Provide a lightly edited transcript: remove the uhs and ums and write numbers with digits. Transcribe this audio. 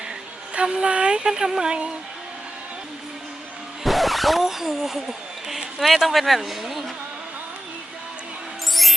ทำร้ายกันทำไม โอ้โห ไม่ต้องเป็นแบบนี้